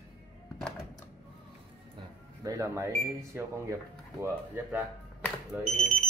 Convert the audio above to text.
Đây là máy siêu công nghiệp của Zebra LI.